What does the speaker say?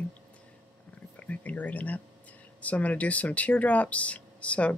I'm going to put my finger right in that. So I'm going to do some teardrops. So